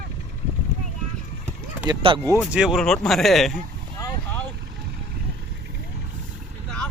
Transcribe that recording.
এটা গো যে বড় রোড মারে।